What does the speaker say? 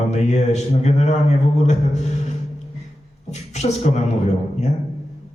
Mamy jeść, no generalnie w ogóle wszystko nam mówią, nie?